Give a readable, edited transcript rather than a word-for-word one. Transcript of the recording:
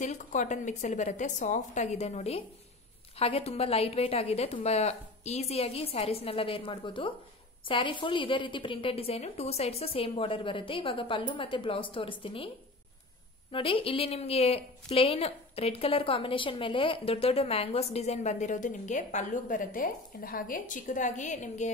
Silk cotton mix ಅಲ್ಲಿ ಬರುತ್ತೆ. Soft ಆಗಿದೆ ನೋಡಿ. ಹಾಗೆ ತುಂಬಾ ಲೈಟ್ ವೇಟ್ ಆಗಿದೆ. ತುಂಬಾ ಈಸಿಯಾಗಿ ಸ್ಯಾರೀಸ್ನೆಲ್ಲ ವೇರ್ ಮಾಡ್ಬೋದು. ಸ್ಯಾರಿ ಫುಲ್ ಇದೇ ರೀತಿ printed design, two sides same border ಬರುತ್ತೆ. ಇವಾಗ ಪಲ್ಲು ಮತ್ತೆ ಬ್ಲೌಸ್ ತೋರಿಸ್ತೀನಿ ನೋಡಿ. ಇಲ್ಲಿ ನಿಮಗೆ plane red colour combination ಮೇಲೆ ದೊಡ್ಡ ದೊಡ್ಡ ಮ್ಯಾಂಗೋಸ್ ಡಿಸೈನ್ ಬಂದಿರೋದು ನಿಮಗೆ ಪಲ್ಲುಗ್ ಬರುತ್ತೆ. ಅಂಡ್ ಹಾಗೆ ಚಿಕ್ಕದಾಗಿ ನಿಮಗೆ.